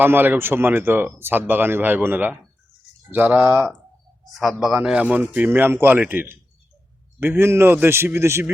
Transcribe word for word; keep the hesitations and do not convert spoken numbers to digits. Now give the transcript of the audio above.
আসসালামু আলাইকুম সম্মানিত ছাদ বাগানি ভাই বোনেরা, যারা ছাদ বাগানে এমন প্রিমিয়াম কোয়ালিটির বিভিন্ন দেশি বিদেশি।